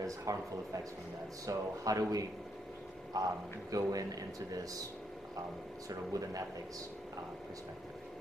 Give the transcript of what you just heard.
There's harmful effects from that. So how do we go into this sort of with an ethics perspective?